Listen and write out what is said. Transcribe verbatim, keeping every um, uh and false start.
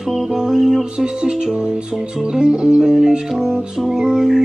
Vorbei auf sechzig Joints, um zu denken, bin ich grad zu high.